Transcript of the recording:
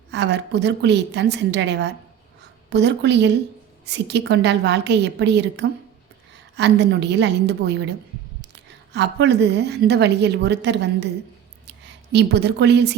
அவர் புதற்குழியைத்தான் சென்றடைவார். புதற்குழியில் சிக்கிக்கொண்டால் வாழ்க்கை எப்படி இருக்கும்? அந்த நொடியில் அழிந்து போய்விடும். அப்பொழுது அந்த வழியில் ஒருத்தர் வந்து, நீ புதற்குழியில்.